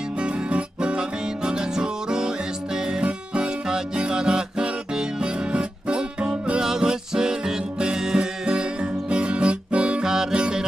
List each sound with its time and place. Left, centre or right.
0.2 s music: right
6.6 s music: centre
10.0 s music: centre